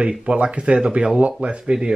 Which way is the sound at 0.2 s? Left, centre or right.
Right.